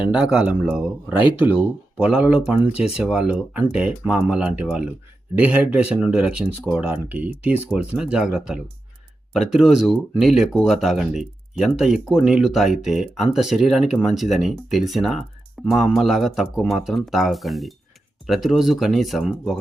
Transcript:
ఎండాకాలంలో రైతులు పొలాలలో పనులు చేసేవాళ్ళు అంటే మా అమ్మ లాంటి వాళ్ళు డిహైడ్రేషన్ నుండి రక్షించుకోవడానికి తీసుకోవాల్సిన జాగ్రత్తలు. ప్రతిరోజు నీళ్ళు ఎక్కువగా తాగండి. ఎంత ఎక్కువ నీళ్లు తాగితే అంత శరీరానికి మంచిదని తెలిసినా మా అమ్మలాగా తక్కువ మాత్రం తాగకండి. ప్రతిరోజు కనీసం ఒక